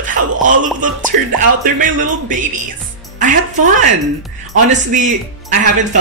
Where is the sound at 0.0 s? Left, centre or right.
Right.